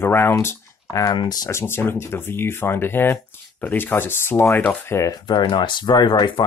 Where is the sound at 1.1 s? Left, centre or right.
Left.